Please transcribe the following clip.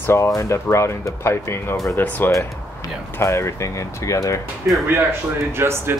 So I'll end up routing the piping over this way. Yeah. Tie everything in together. Here, we actually just did